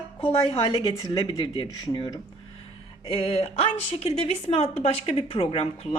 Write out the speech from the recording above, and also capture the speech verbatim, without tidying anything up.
Kolay hale getirilebilir diye düşünüyorum. Ee, aynı şekilde Visme adlı başka bir program kullandım.